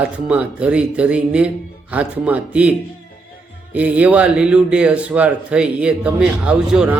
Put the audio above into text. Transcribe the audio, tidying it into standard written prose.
હાથમાં ધરી ધરીને હાથમાં તીર, એ એવા લીલુડે અસવાર થઈ એ તમે આવજો.